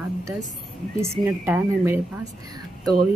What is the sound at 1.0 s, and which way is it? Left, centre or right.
A woman's voice, centre.